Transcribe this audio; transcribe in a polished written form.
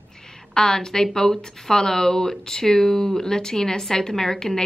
And they both follow two Latina South American